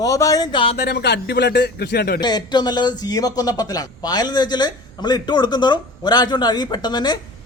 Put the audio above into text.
ഗോപാലും കാന്താരി നമുക്ക് അടിപൊളിയായിട്ട് കൃഷി ചെയ്യാൻ പറ്റും. ഏറ്റവും നല്ലത് ചീമക്കൊന്ന പത്തലാണ്. പായലെന്ന് വെച്ചാൽ നമ്മൾ ഇട്ട് കൊടുക്കുന്നതോറും ഒരാഴ്ച കൊണ്ട് അഴുകി പെട്ടെന്ന് തന്നെ.